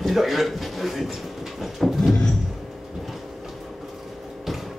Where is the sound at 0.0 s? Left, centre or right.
Centre.